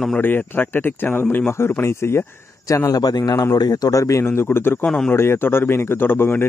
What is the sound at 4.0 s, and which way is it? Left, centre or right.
Speech, left.